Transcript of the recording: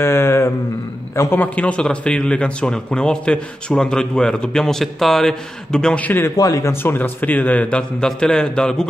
È un po' macchinoso trasferire le canzoni alcune volte sull'Android Wear. Dobbiamo scegliere quali canzoni trasferire dal Google.